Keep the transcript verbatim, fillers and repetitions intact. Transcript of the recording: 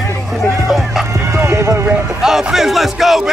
Offense, let's go, baby.